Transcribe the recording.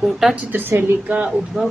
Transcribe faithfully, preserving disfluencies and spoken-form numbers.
कोटा चित्रशैली का उद्भव।